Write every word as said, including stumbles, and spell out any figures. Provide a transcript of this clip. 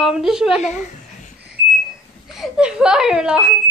Just went off. The fire alarm.